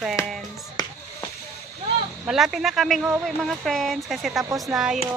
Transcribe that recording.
Friends. Malapit na kaming uuwi, mga friends, kasi tapos na yung